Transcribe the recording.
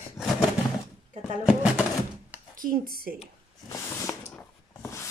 Catálogo 15.